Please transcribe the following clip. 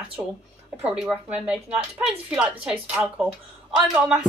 At all. I probably recommend making that. Depends if you like the taste of alcohol. I'm not a massive